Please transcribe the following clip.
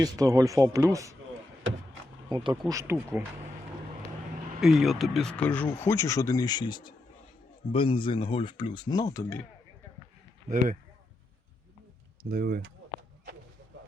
Чисто Гольфа Плюс. Отаку штуку. І я тобі скажу, хочеш 1,6? Бензин Гольф Плюс. На тобі. Диви. Диви.